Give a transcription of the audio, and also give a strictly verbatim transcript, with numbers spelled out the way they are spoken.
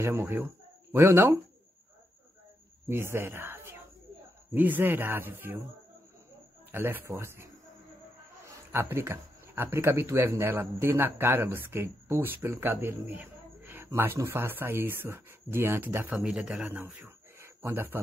Já morreu? Morreu não? Miserável. Miserável, viu? Ela é forte. Aplica. Aplica a B doze nela. Dê na cara, Lusquei. Puxe pelo cabelo mesmo. Mas não faça isso diante da família dela não, viu? Quando a família